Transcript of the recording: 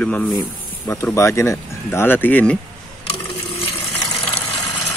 මම මේ වතුර භාජන දාලා තියෙන්නේ.